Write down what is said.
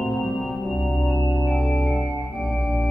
(no speech)